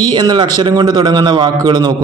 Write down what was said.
എന്നുള്ള അക്ഷരം കൊണ്ട് തുടങ്ങുന്ന വാക്കുകൾ നോക്കൂ.